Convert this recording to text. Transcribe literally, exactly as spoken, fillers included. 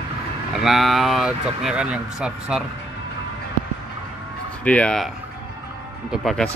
Karena joknya kan yang besar-besar. Jadi ya untuk bagasi.